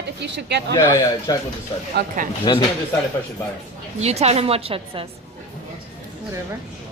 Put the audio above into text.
If you should get or not? Yeah, chat will decide. Okay. She's going to decide if I should buy it. You tell him what chat says. Whatever.